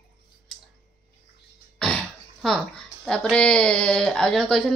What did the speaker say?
ହଁ, ତାପରେ ଆଉ ଜଣେ କହିଛନ୍ତି।